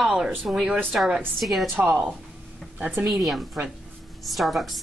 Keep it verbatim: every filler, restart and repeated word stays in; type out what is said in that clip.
When we go to Starbucks to get a tall. That's a medium for Starbucks.